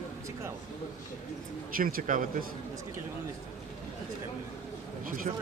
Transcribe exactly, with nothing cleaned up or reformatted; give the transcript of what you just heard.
Цікаво. Чим цікавитесь? Наскільки журналістів? Цікаво. Що, що?